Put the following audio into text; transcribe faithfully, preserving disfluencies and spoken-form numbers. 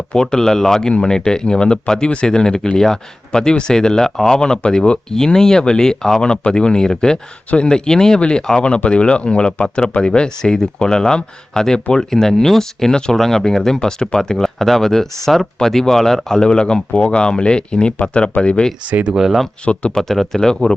போர்ட்டலில் லாகின் பண்ணிவிட்டு இங்கே வந்து பதிவு செய்தல்னு இருக்கு இல்லையா, பதிவு செய்தலில் ஆவணப்பதிவு, இணையவழி ஆவணப்பதிவுன்னு இருக்குது. ஸோ இந்த இணையவழி ஆவணப்பதிவில் உங்களை பத்திரப்பதிவை செய்து கொள்ளலாம். அதே போல் இந்த நியூஸ் என்ன சொல்கிறாங்க அப்படிங்கிறதையும் ஃபஸ்ட்டு பார்த்துக்கலாம். அதாவது சர் பதிவாளர் அலுவலகம் போகாமலே இனி பத்திரப்பதிவை செய்து கொள்ளலாம். சொத்து பத்திரத்தில் ஒரு